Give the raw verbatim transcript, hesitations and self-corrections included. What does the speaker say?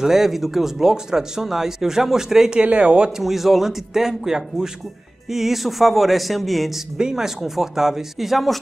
Leve do que os blocos tradicionais. Eu já mostrei que ele é ótimo isolante térmico e acústico, e isso favorece ambientes bem mais confortáveis. E já mostrei